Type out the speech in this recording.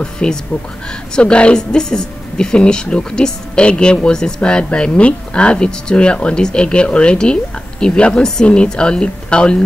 Facebook. So guys, this is the finished look. This Headgear was inspired by me. I have a tutorial on this headgear already. If you haven't seen it, I'll